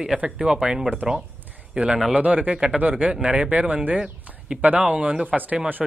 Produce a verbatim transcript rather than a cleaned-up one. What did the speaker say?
எஃபெக்டிவாக பயன்படுத்துகிறோம். இதில் நல்லதும் இருக்குது, கெட்டதும் இருக்குது. நிறைய பேர் வந்து இப்போ தான் அவங்க வந்து ஃபஸ்ட் டைமாக.